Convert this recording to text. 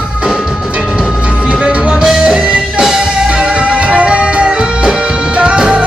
Si vengo a verte.